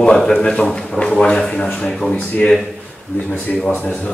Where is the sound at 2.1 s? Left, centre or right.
Left.